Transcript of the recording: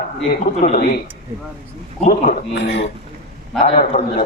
ಏ, ಕೂತ್ಕೊಳ್ಳಿ, ಕೂತ್ಕೊಳ್ಳಿ ನೀವು. ನಾಳೆ.